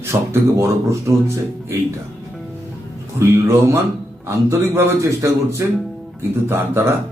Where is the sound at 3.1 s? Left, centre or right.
Right.